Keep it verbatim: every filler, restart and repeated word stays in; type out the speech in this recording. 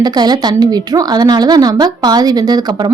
வெண்டைக்காயில தண்ணி விட்டுரும். அதனால தான் நம்ம பாதி வெந்ததுக்கு அப்புறமா.